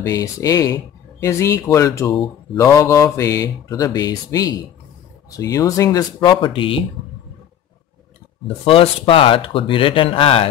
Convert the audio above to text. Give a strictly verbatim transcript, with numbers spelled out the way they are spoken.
Base a is equal to log of a to the base b. So using this property, the first part could be written as